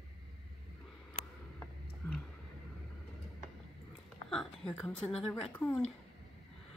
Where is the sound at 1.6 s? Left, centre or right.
Centre.